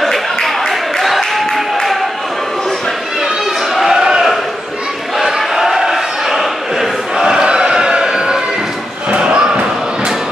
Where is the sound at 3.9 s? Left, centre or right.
Centre.